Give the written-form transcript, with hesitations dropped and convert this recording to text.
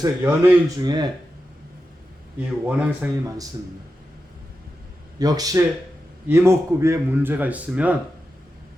연예인 중에 이 원앙상이 많습니다. 역시 이목구비에 문제가 있으면.